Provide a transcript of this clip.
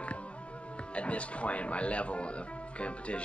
At this point, my level of competition.